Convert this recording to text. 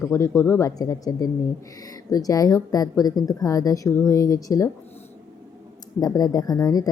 করে করবো বাচ্চা কাচ্চাদের নিয়ে। তো যাই হোক, তারপরে কিন্তু খাওয়া দাওয়া শুরু হয়ে গেছিলো, তারপরে আর দেখানো হয়নি।